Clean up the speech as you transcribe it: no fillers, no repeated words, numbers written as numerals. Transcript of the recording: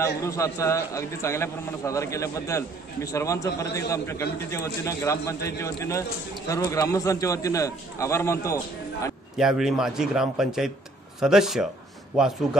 उरूस आजचा अगदी चांगल्या प्रमाणात साजरा केल्याबद्दल मी सर्वांचं परत एकदा आमच्या कमिटीच्या वतीनं, ग्रामपंचायतीच्या वतीनं, सर्व ग्रामस्थांच्या वतीनं आभार मानतो. यावेळी माजी ग्रामपंचायत सदस्य वासू.